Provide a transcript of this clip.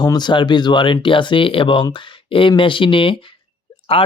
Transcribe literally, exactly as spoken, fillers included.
Home service warranty আছে এবং এই মেশিনে। আট।